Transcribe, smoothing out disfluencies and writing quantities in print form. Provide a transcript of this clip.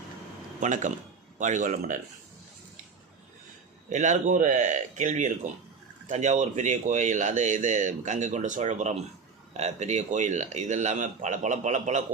வணக்கம், வாழ்க வளமுடன். எல்லாருக்கும் ஒரு கேள்வி இருக்கும். தஞ்சாவூர் பெரிய கோயில், அது இது கங்கை கொண்ட சோழபுரம் பெரிய கோயில், இது இல்லாமல் பல பல பல பல.